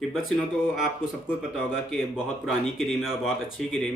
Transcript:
तिब्बत सिनो तो आपको सबको पता होगा कि बहुत पुरानी क्रीम है और बहुत अच्छी क्रीम।